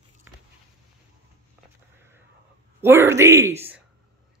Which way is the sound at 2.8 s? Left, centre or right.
Centre.